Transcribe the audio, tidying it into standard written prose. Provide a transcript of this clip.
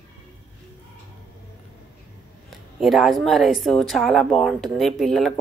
ఈ రాజ్మా రైస్ చాలా బాగుంటుంది, పిల్లలు.